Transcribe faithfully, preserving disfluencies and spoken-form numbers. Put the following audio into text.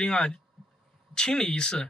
林啊清理一次。